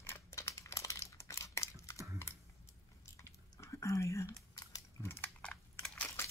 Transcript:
Oh, yeah.